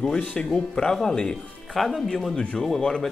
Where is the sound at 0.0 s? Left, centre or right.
Centre.